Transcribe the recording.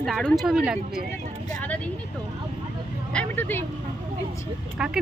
দারুণ ছবি লাগবে। কাকে?